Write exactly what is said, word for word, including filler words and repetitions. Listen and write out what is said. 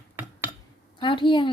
ข้าวเที่ยง